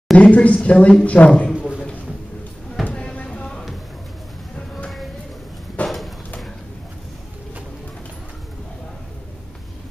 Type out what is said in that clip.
Beatrice Kelly Chung.